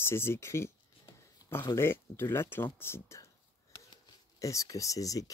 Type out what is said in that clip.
Ces écrits parlaient de l'Atlantide? Est-ce que ces écrits